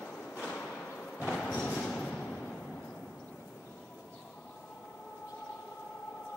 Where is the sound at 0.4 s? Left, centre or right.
Centre.